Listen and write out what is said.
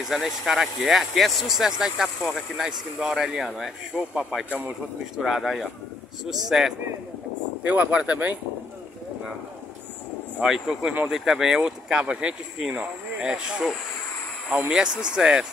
Esse cara aqui, aqui é sucesso da Itapipoca, aqui na esquina do Aureliano. É show, papai. Tamo junto, misturado aí, ó. Sucesso. Teu agora também? Não. Ó, e tô com o irmão dele também, é outro cabo, gente fina, ó. É show. Almir é sucesso.